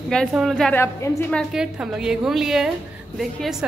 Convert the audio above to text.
Guys हम लोग जा रहे हैं अब MG market. हम लोग ये घूम लिए हैं, देखिए।